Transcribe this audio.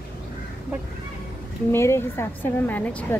But मेरे हिसाब से मैं मैनेज कर।